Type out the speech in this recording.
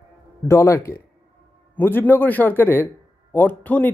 ডলারকে। মুজিবনগর সরকারের অর্থনীতি।